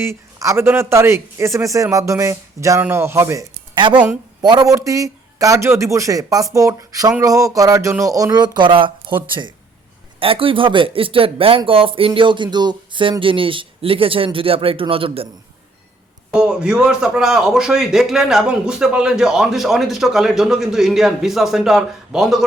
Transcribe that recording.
আবেদনের তারিখ এসএমএসের মাধ্যমে জানানো হবে এবং পরবর্তী কার্য দিবসে পাসপোর্ট সংগ্রহ করার জন্য অনুরোধ করা হচ্ছে। একইভাবে state bank of ইন্ডিয়াও কিন্তু সেম জিনিস লিখেছেন, যদি আপনারা একটু নজর দেন। তো ভিউয়ার্স, আপনারা অবশ্যই দেখলেন এবং বুঝতে পারলেন যে অনির্দিষ্টকালের জন্য কিন্তু Indian visa centre বন্ধ।